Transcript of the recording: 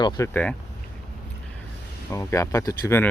없을 때 이렇게 아파트 주변을.